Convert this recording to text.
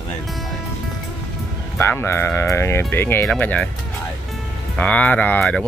Tám là tỉa ngay lắm cả nhà. Đó rồi, đúng.